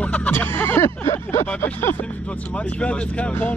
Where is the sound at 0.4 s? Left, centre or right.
Left.